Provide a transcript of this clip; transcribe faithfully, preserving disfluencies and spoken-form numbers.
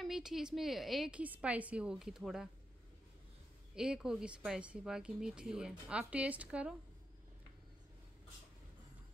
मीठी इसमें एक ही स्पाइसी होगी, थोड़ा एक होगी स्पाइसी, बाकी मीठी है। आप टेस्ट करो।